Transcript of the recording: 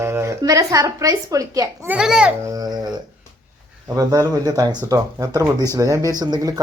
ഇവരെ സർപ്രൈസ് പൊളിക്കാൻ. അതെ. അപ്പൊ എന്തായാലും വലിയ thanks കേട്ടോ. ഞാൻ അത്ര പ്രതീക്ഷയില്ല. ഞാൻ വിചാരിച്ചു എന്തെങ്കിലും.